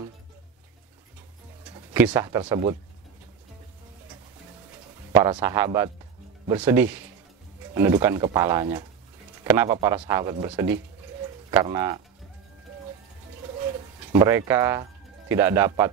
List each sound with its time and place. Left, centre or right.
1.7 s speech: centre
5.1 s speech: centre
14.1 s speech: centre